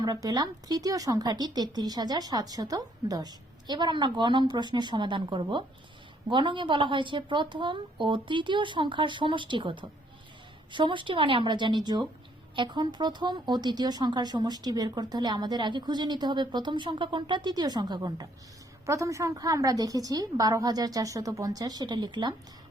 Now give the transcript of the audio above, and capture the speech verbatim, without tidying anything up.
আমরা পেলাম তৃতীয় সংখ্যাটি তেত্রিশ হাজার সাতশত দশ। এবার আমরা গ নং প্রশ্নের সমাধান করব। গ নংয়ে বলা হয়েছে প্রথম ও তৃতীয় সংখ্যার সমষ্টি কত? সমষ্টি মানে আমরা জানি যোগ। এখন প্রথম ও তৃতীয় সংখ্যার সমষ্টি বের করতে হলে আমাদের আগে খুঁজে নিতে হবে প্রথম সংখ্যা কোনটা, তৃতীয় সংখ্যা কোনটা। প্রথম সংখ্যা আমরা দেখেছি বারো হাজার চারশত পঞ্চাশ, সেটা লিখলাম।